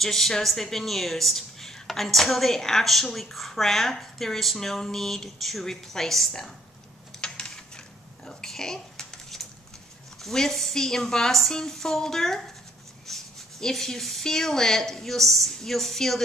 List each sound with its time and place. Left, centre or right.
0.0 s a woman's voice: centre
7.2 s a sound: centre
10.2 s speech: centre